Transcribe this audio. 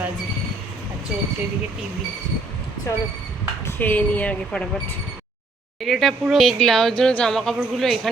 বাজে, আর চলছে এদিকে টিভি। চলো খেয়ে নিয়ে আগে ফটাফট। এটা পুরো মেঘলা, ওর জন্য জামা কাপড়গুলো এখানে।